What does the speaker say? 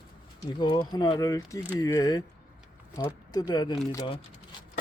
이거 하나를 끼기 위해 다 뜯어야 됩니다.